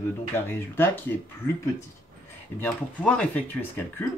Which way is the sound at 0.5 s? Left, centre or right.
Centre.